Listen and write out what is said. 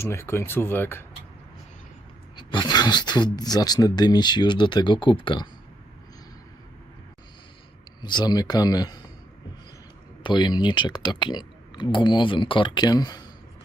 Różnych końcówek po prostu zacznę dymić już do tego kubka. Zamykamy pojemniczek takim gumowym korkiem.